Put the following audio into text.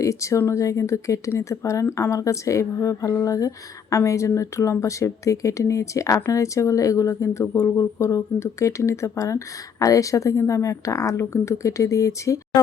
ইচ্ছে অনুযায়ী কিন্তু কেটে নিতে পারেন। আমার কাছে এভাবে ভালো লাগে, আমি এই জন্য একটু লম্বা শেপ দিয়ে কেটে নিয়েছি। আপনার ইচ্ছে করলে এগুলো কিন্তু গোল গোল করেও কিন্তু কেটে নিতে পারেন। আর এর সাথে কিন্তু আমি একটা আলু কিন্তু কেটে দিয়েছি।